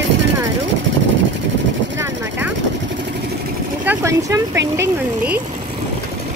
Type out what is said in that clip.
చేస్తున్నారు ఇలా అన్నమాట. ఇంకా కొంచెం పెండింగ్ ఉంది.